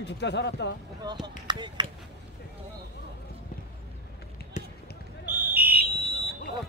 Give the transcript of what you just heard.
죽다 살았다.